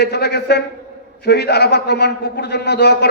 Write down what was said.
চলে গেছেন। শহীদ আরাফাত রহমান কুকুর জন্য দোয়া।